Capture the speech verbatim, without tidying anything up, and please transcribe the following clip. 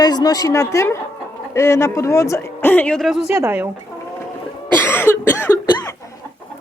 Znosi na tym, y, na podłodze i od razu zjadają.